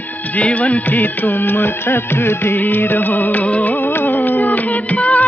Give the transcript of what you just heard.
जीवन की तुम तकदीर हो।